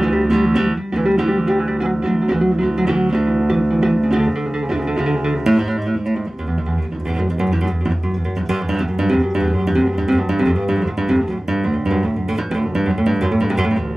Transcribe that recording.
(no speech)